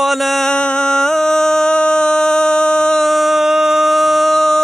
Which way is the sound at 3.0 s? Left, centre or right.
Centre.